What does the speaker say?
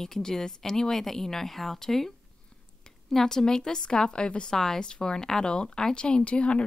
You can do this any way that you know how to. Now to make this scarf oversized for an adult, I chained 200.